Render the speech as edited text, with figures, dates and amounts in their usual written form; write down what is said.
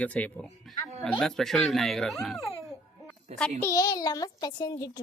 செய்ய போகிறோம். அதுதான் ஸ்பெஷல் விநாயகராக இருக்கும் நமக்கு. கட்டியே இல்லாம பிசைஞ்சிட்டு.